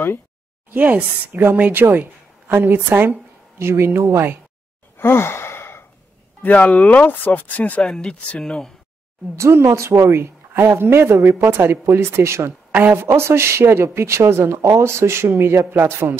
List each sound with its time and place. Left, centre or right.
0.7 s speech: right
3.5 s speech: right
4.9 s sigh: left
6.4 s speech: left
7.8 s speech: centre
9.4 s speech: right